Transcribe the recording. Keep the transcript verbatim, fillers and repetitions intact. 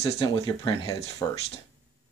Consistent with your print heads first.